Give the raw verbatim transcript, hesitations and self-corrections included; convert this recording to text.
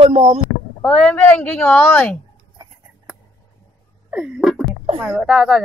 Mồm. Thôi em biết anh Kinh rồi. Mày gọi tao tao.